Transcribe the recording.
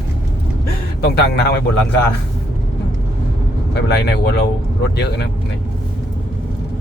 ต้องตั้งน้ำไว้บนหลังคา ไม่เป็นไรในหัวเรารถเยอะนะนี่